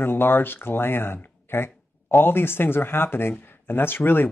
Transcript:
Enlarged gland, okay? All these things are happening, and that's really